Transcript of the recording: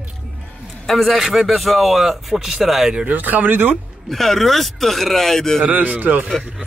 En we zijn gewend best wel vlotjes te rijden. Dus wat gaan we nu doen? Rustig rijden. Rustig.